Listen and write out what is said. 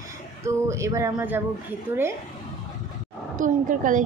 তো এবার আমরা যাব ভেতরে। তো এখানকার।